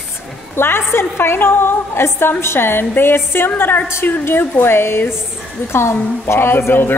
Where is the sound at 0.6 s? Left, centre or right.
Left.